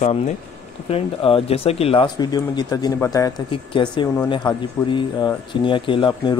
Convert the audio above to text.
सामने। तो फ्रेंड, जैसा कि लास्ट वीडियो में गीता जी ने बताया था कि कैसे उन्होंने हाजीपुरी चिनिया केला अपने।